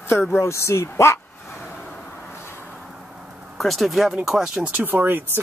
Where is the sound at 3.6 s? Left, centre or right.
Centre.